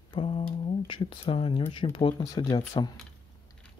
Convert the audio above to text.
Получится. Они очень плотно садятся.